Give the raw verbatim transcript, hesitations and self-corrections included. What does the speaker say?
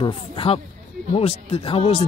How what was the, how was the